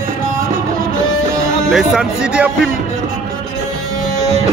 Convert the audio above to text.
Ndeysaan Sidi Apim.